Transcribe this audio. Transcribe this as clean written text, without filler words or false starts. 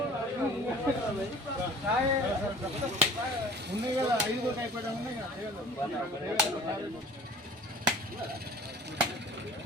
ఉన్నాయి కదా, ఐదుగురికి అయిపోయడం ఉన్నాయి కదా.